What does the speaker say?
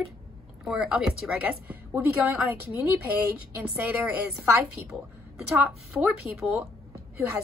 Or LPSTuber, I guess, will be going on a community page and say there is 5 people. The top 4 people who has